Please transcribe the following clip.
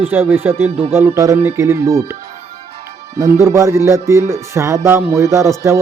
वेशातील दोघा लुटारांनी केली लूट. नंदुरबार जिल्ह्यातील शहादा मोयदा रस्त्यावर.